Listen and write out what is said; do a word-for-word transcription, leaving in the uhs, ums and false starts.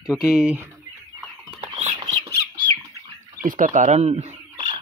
क्योंकि इसका कारण।